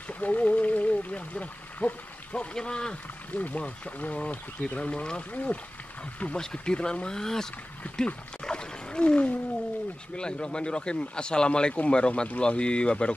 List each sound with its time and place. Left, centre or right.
0.2 s a sound: left
2.3 s speech: centre
3.3 s speech: left
6.3 s speech: centre
7.8 s wild animals: left
8.5 s whale vocalization: centre
10.1 s speech: centre